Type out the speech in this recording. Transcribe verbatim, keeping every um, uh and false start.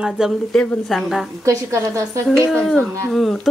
जमली ते पण सांगा. कशी करत असतात ते पण सांगा. हं.